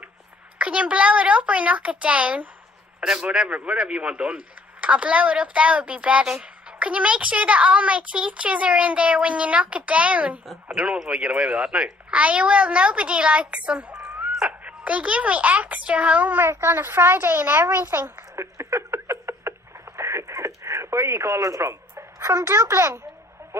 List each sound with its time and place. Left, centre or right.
0.6 s speech: centre
18.3 s a sound: right
23.4 s music: right